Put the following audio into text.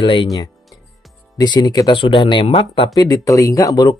Lainnya. Di sini kita sudah nembak, tapi di telinga baru.